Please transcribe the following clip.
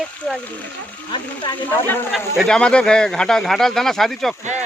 এটা আমাদের ঘাটাল থানা সাদিচক।